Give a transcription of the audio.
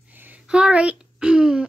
Alright.